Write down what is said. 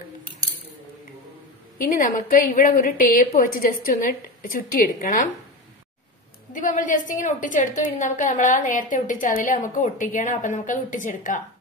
ഇനി നമുക്ക് ഇവിടെ ഒരു ടേപ്പ് വെച്ച് ജസ്റ്റ് ഒന്ന് ചുറ്റിയെടുക്കണം. ഇതിപ്പോ നമ്മൾ ജസ്റ്റ് ഇങ്ങനെ ഒട്ടിച്ചെടുത്തു. ഇനി നമുക്ക് നമ്മൾ ആ നേരത്തെ ഒട്ടിച്ച അതിൽ നമുക്ക് ഒട്ടിക്കണം. അപ്പൊ നമുക്കത് ഒട്ടിച്ചെടുക്കാം.